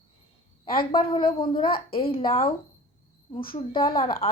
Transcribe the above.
একবার হলেও বন্ধুরা এই লাউ, মুসুর ডাল আর